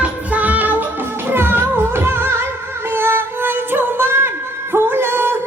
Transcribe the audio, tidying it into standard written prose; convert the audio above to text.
สาวเราร้านเมียไงชาวบ้านผู้ลือ